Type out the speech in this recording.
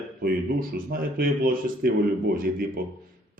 Твою душу, знаю твою благочестиву любов, зійди по.